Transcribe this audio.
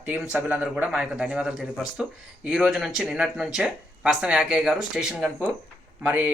team సభ్యులందరూ కూడా మా యొక్క ధన్యవాదాలు తెలియపరుస్తూ ఈ రోజు నుంచి నిన్నటి నుంచే పస్తం యాకయ్య గారు స్టేషన్ ఘన్పూర్ మరి